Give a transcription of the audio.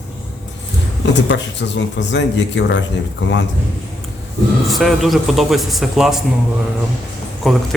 Ну, ти перший сезон в Фазенді, яке враження від команди? Все дуже подобається, все класно. Колектив.